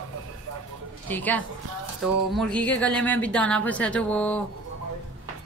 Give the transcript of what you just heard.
ठीक है। तो मुर्गी के गले में अभी दाना फंसा है तो वो।